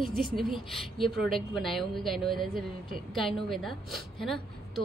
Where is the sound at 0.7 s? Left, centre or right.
Centre.